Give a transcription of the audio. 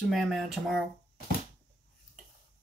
Man tomorrow.